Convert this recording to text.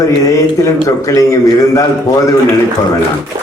இதயத்திலும் சொக்கலிங்கம் இருந்தால் போதும் நினைப்பவன் நான்.